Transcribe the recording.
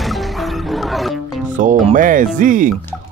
So amazing.